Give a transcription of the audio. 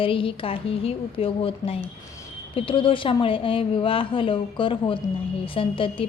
तरीही काहीही उपयोग होत नाही. पितृदोषामुळे विवाह लवकर होत नाही. संतती.